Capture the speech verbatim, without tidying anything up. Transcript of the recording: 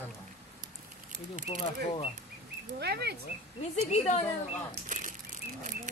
הנה הוא פה מאחורה. גורביץ'! מי זה גדעון אלרן?